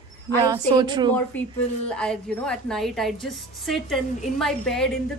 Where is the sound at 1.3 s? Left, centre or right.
Centre.